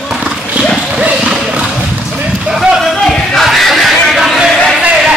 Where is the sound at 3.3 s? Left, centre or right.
Centre.